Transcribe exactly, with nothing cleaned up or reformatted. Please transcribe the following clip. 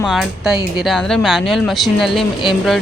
ಮಾಡ್ತಾ ಇದ್ದೀರಾ ಅಂದರೆ ಮ್ಯಾನ್ಯುಯಲ್ ಮಷಿನಲ್ಲಿ ಎಂಬ್ರಾಯ್ಡ್ರಿ.